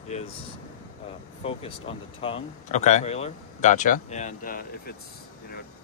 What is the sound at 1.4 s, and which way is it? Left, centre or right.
Speech, centre.